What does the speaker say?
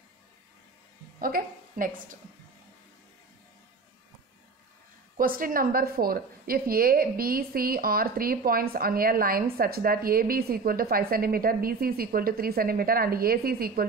Okay, next. Question number 4. If A, B, C are 3 points on a line such that AB is equal to 5 cm, BC is equal to 3 cm and AC is equal